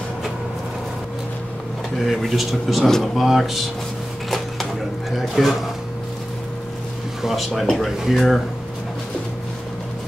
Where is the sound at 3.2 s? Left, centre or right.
Centre.